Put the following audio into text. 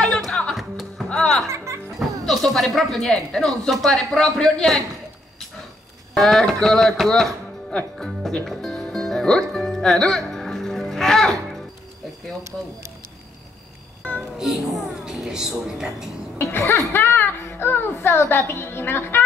Aiuto! Ah, non so fare proprio niente, non so fare proprio niente. Eccola qua. Ecco, sì. E uno, e due. Ah! Perché ho paura. Inutile soldatino. Un soldatino.